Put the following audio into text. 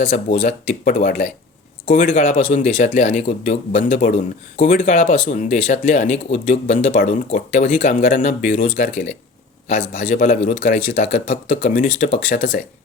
बोजा तिप्पट वाढलाय. कोविड काळापासून देशातले अनेक उद्योग बंद पाडून कोट्यवधी कामगारांना बेरोजगार केले. आज भाजपाला विरोध करायची ताकद फक्त कम्युनिस्ट पक्षातच आहे.